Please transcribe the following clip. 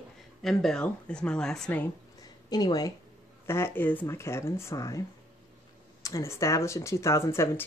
And Bell is my last name. Anyway, that is my cabin sign. And established in 2017.